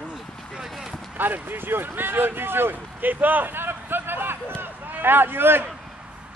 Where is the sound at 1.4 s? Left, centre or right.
Right.